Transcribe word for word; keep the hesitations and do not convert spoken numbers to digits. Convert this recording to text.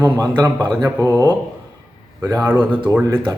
മന്ത്രം പറഞ്ഞപ്പോൾ ഒരാൾ വന്ന് തോളിൽ.